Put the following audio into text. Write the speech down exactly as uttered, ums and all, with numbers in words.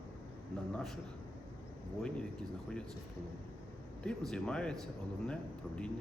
на наших воїнів, які знаходяться в полоні. Тим займається головне управління.